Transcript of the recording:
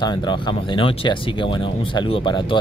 Saben, trabajamos de noche, así que bueno, un saludo para toda.